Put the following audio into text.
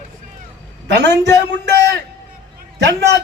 धनंजय मुंडे त्यांना.